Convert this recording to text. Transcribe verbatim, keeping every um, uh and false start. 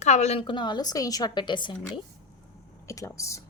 కావాలనుకున్న వాళ్ళు screen shot పెట్టేసేయండి. ఇట్లా వస్తుంది.